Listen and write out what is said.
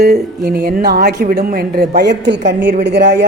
இனி என்ன ஆகிவிடும் என்று பயத்தில் கண்ணீர் விடுகிறாயா?